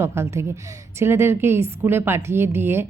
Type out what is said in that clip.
সকাল থেকে ছেলেদেরকে স্কুলে পাঠিয়ে দিয়ে।